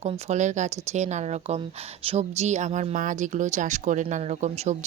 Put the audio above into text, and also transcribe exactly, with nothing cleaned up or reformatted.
রকম ফলের গাছ আছে, নানা রকম সবজি আমার মা যেগুলো চাষ করে নানা রকম সবজি।